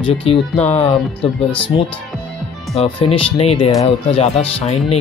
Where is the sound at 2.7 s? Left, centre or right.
Left.